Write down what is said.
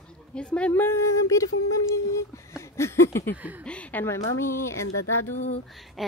Here's my mom, beautiful mommy. And my mommy and the dadu.